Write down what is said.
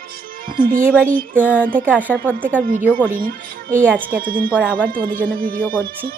বিয়ে বাড়ি থেকে আসার পর থেকে আর ভিডিও করিনি, এই আজকে এতদিন পর আবার তোমাদের জন্য ভিডিও করছি।